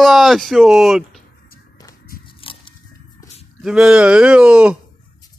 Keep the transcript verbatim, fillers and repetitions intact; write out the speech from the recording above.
Lásot! De jó.